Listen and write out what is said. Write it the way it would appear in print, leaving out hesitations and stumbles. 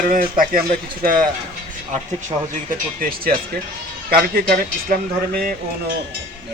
তাকে আমরা কিছুটা আর্থিক সহযোগিতা করতে এসেছি আজকে। কারণ ইসলাম ধর্মে কোনো।